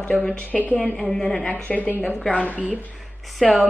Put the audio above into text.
Leftover chicken and then an extra thing of ground beef. So